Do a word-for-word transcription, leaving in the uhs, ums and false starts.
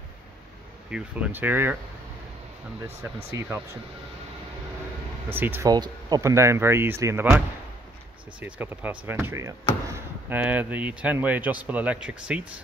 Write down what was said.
Beautiful interior and this seven seat option. The seats fold up and down very easily in the back. So you see it's got the passive entry. Yeah. Uh, the ten way adjustable electric seats.